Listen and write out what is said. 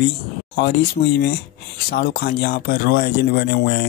और इस मूवी में शाहरुख खान यहाँ पर रॉ एजेंट बने हुए हैं।